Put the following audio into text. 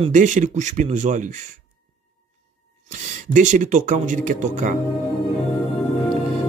Deixa ele cuspir nos olhos. Deixa ele tocar onde ele quer tocar.